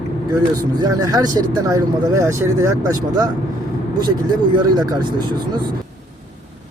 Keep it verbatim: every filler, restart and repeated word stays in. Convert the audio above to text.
Görüyorsunuz. Yani her şeritten ayrılmada veya şeride yaklaşmada bu şekilde bir uyarıyla karşılaşıyorsunuz.